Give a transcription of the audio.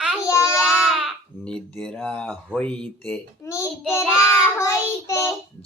আহিয়া। নিদ্রা হইতে। নিদ্রা হইতে।